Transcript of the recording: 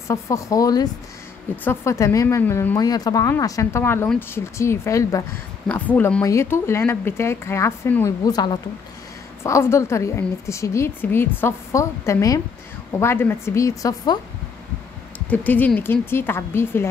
يتصفى خالص، يتصفى تماما من المية طبعا، عشان طبعا لو انت شلتيه في علبة مقفولة بميته العنب بتاعك هيعفن ويبوظ على طول. فأفضل طريقه انك تشيليه تسيبيه يتصفى تمام، وبعد ما تسيبيه يتصفى تبتدي انك انتي تعبيه في.